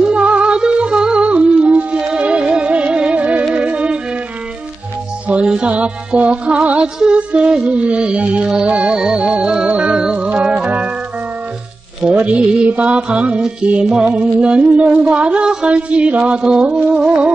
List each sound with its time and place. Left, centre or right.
0.0 s music: centre
5.3 s music: centre
7.0 s mantra: centre
8.5 s music: centre
12.0 s mantra: right